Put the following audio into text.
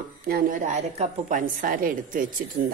ഞാനൊരു അരക്കപ്പ് പഞ്ചസാര എടുത്ത് വെച്ചിട്ടുണ്ട്.